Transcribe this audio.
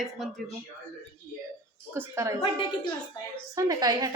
म्हणते तू कसं करायचं? बड्डे किती वाजता आहे? संध्याकाळी ह्या.